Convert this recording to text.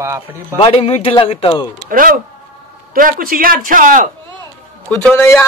बड़ी मीठ लगतौ। रौ तोरा कुछ याद छौ? कुछो नहीं।